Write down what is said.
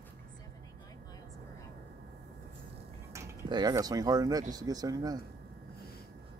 79 miles per hour. Hey, I got to swing harder than that just to get 79.